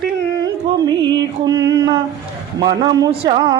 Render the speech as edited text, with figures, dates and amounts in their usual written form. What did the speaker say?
మీకున్న మనము.